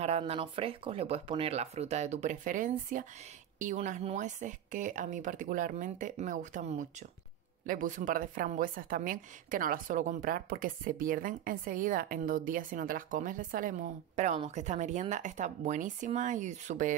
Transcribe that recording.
Arándanos frescos, le puedes poner la fruta de tu preferencia y unas nueces que a mí particularmente me gustan mucho. Le puse un par de frambuesas también, que no las suelo comprar porque se pierden enseguida. En 2 días si no te las comes les sale moho. Pero vamos, que esta merienda está buenísima y súper